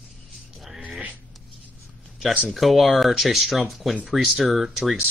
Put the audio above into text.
Jackson Kowar, Chase Strumpf, Quinn Priester, Tariq